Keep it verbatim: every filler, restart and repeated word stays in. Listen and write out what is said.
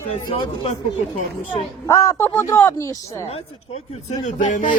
Все тепер поподробніше. А поподробніше. сімнадцять років це людина,